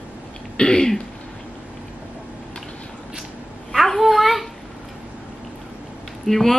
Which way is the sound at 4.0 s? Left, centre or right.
Centre.